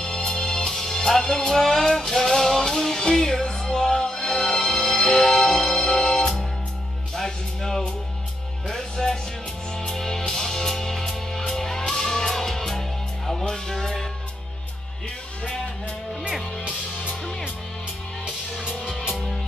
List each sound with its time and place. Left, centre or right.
0.0 s music: centre